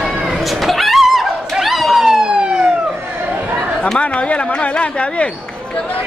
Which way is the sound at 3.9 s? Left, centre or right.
Left.